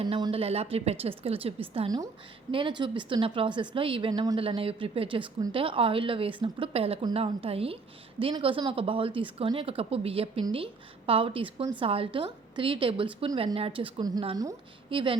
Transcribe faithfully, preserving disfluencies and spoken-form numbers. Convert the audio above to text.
వెన్న ఉండలు ఎలా ప్రిపేర్ చేసుకోవాలో చూపిస్తాను. నేను చూపిస్తున్న ప్రాసెస్లో ఈ వెన్న ఉండలు అనేవి ప్రిపేర్ చేసుకుంటే ఆయిల్లో వేసినప్పుడు పేలకుండా ఉంటాయి. దీనికోసం ఒక బౌల్ తీసుకొని ఒక కప్పు బియ్యం పిండి, పావు tea spoon salt, three table spoon వెన్న యాడ్ చేసుకుంటున్నాను. ఈ వెన్న.